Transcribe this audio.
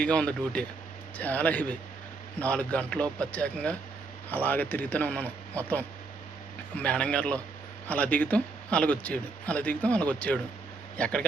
ఉంది డ్యూటీ, చాలా హెవీ. 4 గంటలు ప్రత్యేకంగా అలాగే తిరుగుతూనే ఉన్నాను మొత్తం. మేడం గారిలో అలా దిగుతాం, అలాగ వచ్చేయడం, అలా దిగుతాం, అలాగ వచ్చేయడం. ఎక్కడికి.